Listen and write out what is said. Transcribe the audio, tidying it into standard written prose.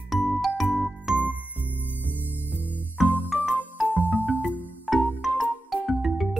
(no speech)